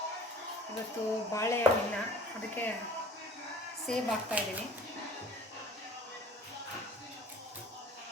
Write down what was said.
ಇವತ್ತು ಬಾಳೆಹಣ್ಣಿಲ್ಲ, ಅದಕ್ಕೆ ಸೇಬು ಹಾಕ್ತಾಯಿದ್ದೀನಿ.